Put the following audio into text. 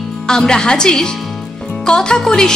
আমরা হাজির কথাকলি।